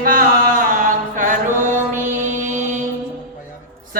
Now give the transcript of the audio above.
కరోమి.